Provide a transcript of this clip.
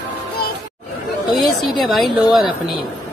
तो ये सीट है भाई लोअर अपनी।